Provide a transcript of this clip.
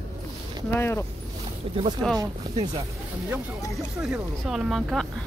20 يورو. سوق المانكا.